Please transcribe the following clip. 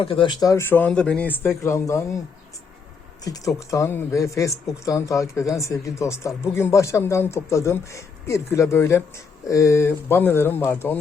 Arkadaşlar, şu anda beni Instagram'dan, TikTok'tan ve Facebook'tan takip eden sevgili dostlar. Bugün bahçemden topladığım bir kilo böyle bamyalarım vardı.